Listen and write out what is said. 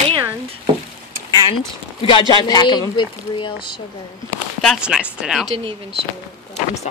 And we got a giant pack of them. Made with real sugar. That's nice to know. You didn't even show it. I'm sorry.